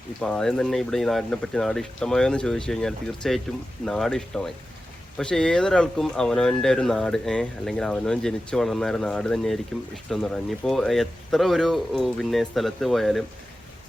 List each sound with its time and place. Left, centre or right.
0.2 s speech: centre